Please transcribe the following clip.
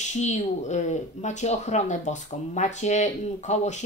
Sił, macie ochronę boską, macie koło siebie.